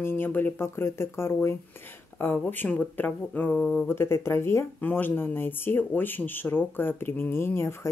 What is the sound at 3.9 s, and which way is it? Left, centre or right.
Speech, left.